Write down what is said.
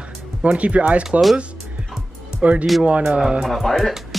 You want to keep your eyes closed? Or do you want to... Want to bite it?